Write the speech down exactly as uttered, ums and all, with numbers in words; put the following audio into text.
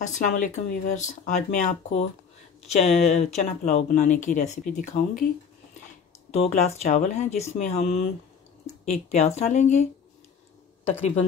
अस्सलाम वालेकुम व्यूअर्स, आज मैं आपको चना पुलाव बनाने की रेसिपी दिखाऊंगी। दो ग्लास चावल हैं जिसमें हम एक प्याज डालेंगे, तकरीबन।